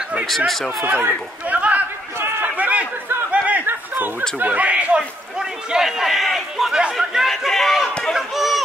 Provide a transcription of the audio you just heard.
Makes himself available. Forward to Webb.